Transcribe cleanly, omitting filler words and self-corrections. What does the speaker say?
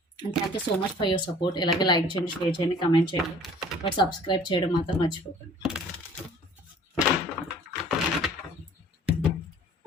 And thank you so much for your support. ఇలాగే like చేయండి, share చేయండి, comment చేయండి, బట్ సబ్స్క్రైబ్ చేయడం మాత్రం మర్చిపోకండి.